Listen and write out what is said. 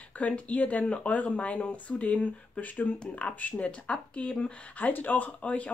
Könnt ihr denn eure Meinung zu den bestimmten Abschnitt abgeben? Haltet auch euch